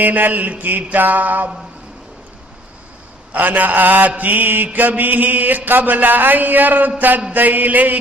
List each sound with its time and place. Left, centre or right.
0.0 s mantra: right
3.5 s mantra: right